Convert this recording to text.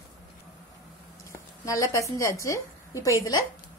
நல்லா பிசைஞ்சாச்சு. இப்போ இதில்